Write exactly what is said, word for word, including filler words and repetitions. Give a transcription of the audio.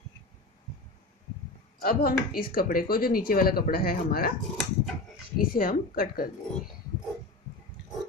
अब हम इस कपड़े को, जो नीचे वाला कपड़ा है हमारा, इसे हम कट कर देंगे।